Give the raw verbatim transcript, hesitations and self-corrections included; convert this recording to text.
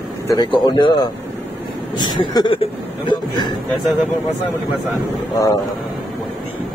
Kita rekod owner lah. Memang okey. Dasar siapa pasang boleh pasang. Ha. Quality.